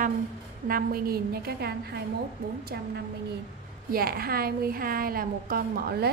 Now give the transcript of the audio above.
450.000 nha các anh, 21 450.000. Dạ 22 là một con mỏ lết.